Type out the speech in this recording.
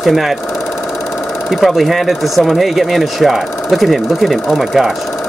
That. He probably handed it to someone, hey, get me in a shot. Look at him, look at him. Oh my gosh.